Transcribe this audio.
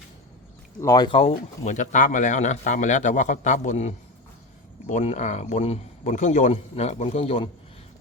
รอยเขาเหมือนจะตาบมาแล้วนะตาบมาแล้ว แต่ว่าเขาตาบบนเครื่องยนต์นะบนเครื่องยนต์